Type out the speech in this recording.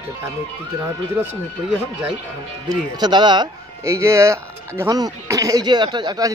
আমি তুই তো নামে পড়েছিল, আমি পড়ি এখন যাই, এখন বেরিয়ে। আচ্ছা দাদা, এই যে যখন এই যে একটা একটা।